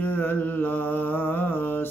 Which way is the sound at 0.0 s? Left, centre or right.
Left.